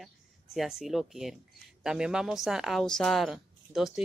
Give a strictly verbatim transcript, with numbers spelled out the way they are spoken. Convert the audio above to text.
si así lo quieren. También vamos a, a usar dos